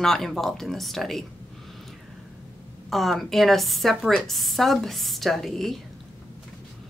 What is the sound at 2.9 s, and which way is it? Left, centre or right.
Speech, centre.